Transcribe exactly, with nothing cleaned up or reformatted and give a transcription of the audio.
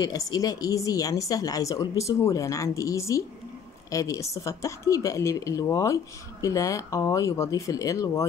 الأسئلة easy يعني سهل، عايزة أقول بسهولة، يعني عندي easy ادي الصفة بتاعتي، بقلب ال y إلى i وبضيف ال l.